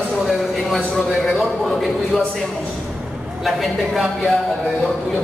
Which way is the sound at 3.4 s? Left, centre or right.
Centre.